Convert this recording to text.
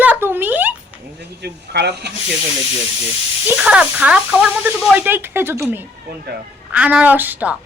তুমি? আমি তো কিছু খারাপ কিছু খেয়ে ফেলেছি আজকে। কি খারাপ? খারাপ খাওয়ার মধ্যে শুধু ওইটাই খেয়েছো তুমি। কোনটা? আনারসটা।